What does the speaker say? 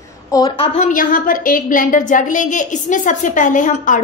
और अब हम यहाँ पर एक ब्लेंडर जग लेंगे। इसमें सबसे पहले हम आड़ू।